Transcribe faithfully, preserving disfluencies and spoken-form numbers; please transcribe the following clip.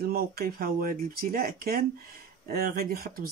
الموقف هو هذا الابتلاء كان آه، غادي يحط.